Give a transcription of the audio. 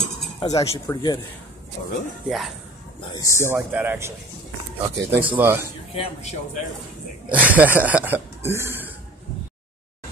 That was actually pretty good. Oh, really? Yeah. Nice. You'll like that, actually. Okay, thanks a lot. Your camera shows everything.